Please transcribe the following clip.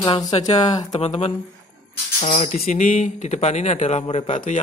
Langsung saja teman-teman, di sini di depan ini adalah murai batu.